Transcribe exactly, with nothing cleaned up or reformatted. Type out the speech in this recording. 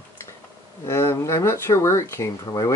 And I'm not sure where it came from. I went